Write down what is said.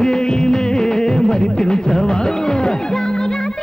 రేయినే మరిపించవా.